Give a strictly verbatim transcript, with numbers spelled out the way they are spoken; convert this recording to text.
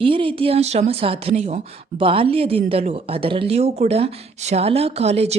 ಈ ರೀತಿಯ ಶ್ರಮ ಸಾಧನೆಯು ಬಾಲ್ಯದಿಂದಲೂ, ಅದರಲ್ಲಿಯೂ ಕೂಡ ಶಾಲಾ ಕಾಲೇಜು.